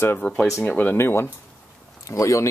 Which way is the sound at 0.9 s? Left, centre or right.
Left.